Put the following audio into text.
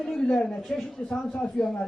Üzerine çeşitli sansasyonlar.